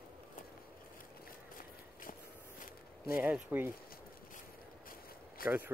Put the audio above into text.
Now, as we go through